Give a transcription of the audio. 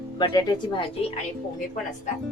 बटाट्याची भाजी आणि पोहे पण असतात.